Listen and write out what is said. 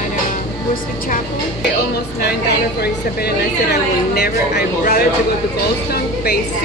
Wesley Chapel. Almost $9 for Isabel, and I said I will never, I'd rather to go to Goldstone, pay.